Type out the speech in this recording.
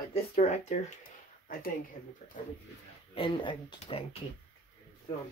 This director, I thank him for everything, and I thank Film.